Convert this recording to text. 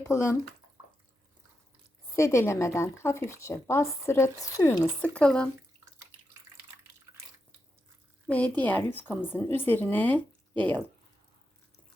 Yapalım. Zedelemeden hafifçe bastırıp suyunu sıkalım. Ve diğer yufkamızın üzerine yayalım.